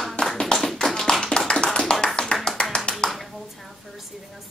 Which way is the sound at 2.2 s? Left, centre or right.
Centre.